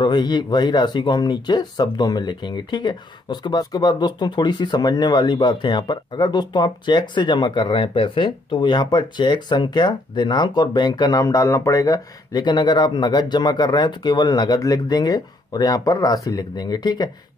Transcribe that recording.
वही राशि को हम नीचे शब्दों में लिखेंगे, ठीक है। उसके बाद दोस्तों थोड़ी सी समझने वाली बात है यहाँ पर। अगर दोस्तों आप चेक से जमा कर रहे हैं पैसे तो यहाँ पर चेक संख्या, दिनांक और बैंक का नाम डालना पड़ेगा। लेकिन अगर आप नगद जमा कर रहे हैं तो केवल नगद लिख देंगे और यहाँ पर राशि लिख देंगे, ठीक है।